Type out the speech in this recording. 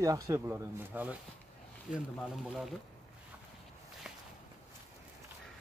Yaxshi bular endi hali endi ma'lum bo'ladi.